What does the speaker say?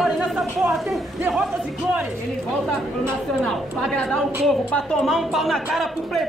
Nessa porra tem derrotas e glórias. Ele volta pro Nacional pra agradar o povo, pra tomar um pau na cara pro Playboy.